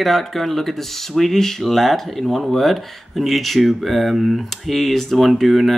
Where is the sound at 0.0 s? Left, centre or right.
Centre.